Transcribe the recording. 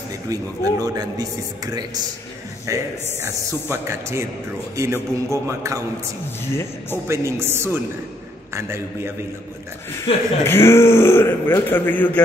The doing of the Lord, and this is great. Yes. A super cathedral in Bungoma County. Yes. Opening soon, and I will be available that day. Good. I'm welcoming you guys.